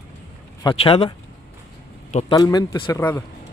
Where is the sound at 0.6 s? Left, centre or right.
Left.